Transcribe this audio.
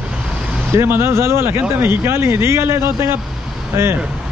Quiere mandar un saludo a la gente de Mexicali. Dígale, no tenga.